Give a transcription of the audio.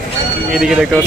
এদিকে দেখতে পাচ্ছেন।